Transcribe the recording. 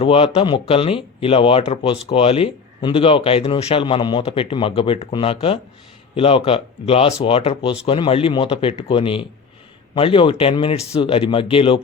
తరువాత ముక్కల్ని ఇలా వాటర్ పోసుకోవాలి. ముందుగా ఒక 5 నిమిషాలు మనం మూత పెట్టి మగ్గబెట్టుకున్నాక ఇలా ఒక గ్లాస్ వాటర్ పోసుకొని మళ్ళీ మూత పెట్టుకొని మళ్ళీ ఒక 10 మినిట్స్ అది మగ్గేలోపు.